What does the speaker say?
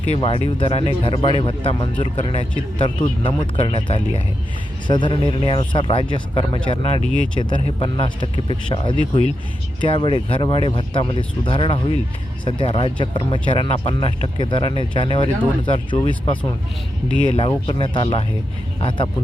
वाढीव दराने घरभाडे भत्ता मंजूर करण्याची तरतूद नमूद करण्यात आली आहे. सदर निर्णयानुसार राज्य कर्मचाऱ्यांना डीएचे दर हे 50%पेक्षा अधिक होईल, त्यावेळी घरभाडे भत्तामध्ये सुधारणा होईल. सध्या राज्य कर्मचाऱ्यांना 50% दराने जानेवारी 2024पासून डीए लागू करण्यात आला आहे. आता पुन्हा.